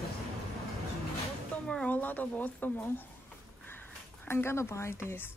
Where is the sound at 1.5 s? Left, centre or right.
Centre.